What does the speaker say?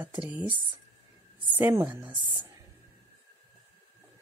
3 semanas.